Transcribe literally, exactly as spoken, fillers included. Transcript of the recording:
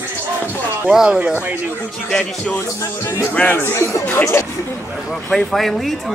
Wow, Fighting in Hoochie Daddy shorts. Really? Play fighting lead.